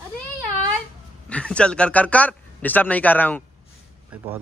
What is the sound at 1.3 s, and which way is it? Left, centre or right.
Speech, centre.